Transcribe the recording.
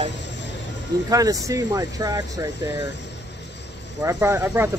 You can kind of see my tracks right there, where I brought the